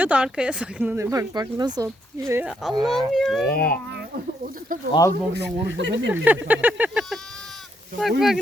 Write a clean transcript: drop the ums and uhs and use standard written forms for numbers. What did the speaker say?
Da arkaya saklanıyor. Bak bak nasıl oturuyor ya. Allah'ım ya. Ağız bokla konuşma demiyor muyum ben sana? Bak bak.